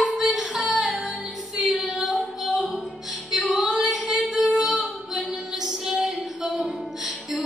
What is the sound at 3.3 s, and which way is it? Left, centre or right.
Female singing, centre.